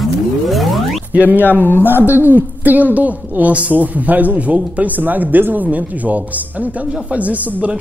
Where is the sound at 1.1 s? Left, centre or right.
Right.